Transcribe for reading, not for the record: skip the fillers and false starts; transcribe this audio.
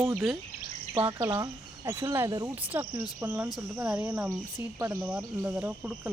போகுது, பார்க்கலாம். ஆக்சுவலி நான் இதை root stock use பண்ணலான்னு சொல்லிட்டு தான் நிறைய நான் சீட் பாட் இந்த தடவை கொடுக்கல.